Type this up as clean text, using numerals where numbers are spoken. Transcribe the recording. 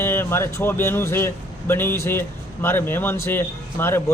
મારે 6 બહેનો છે, બનેવી છે, મારે મહેમાન છે, મારે.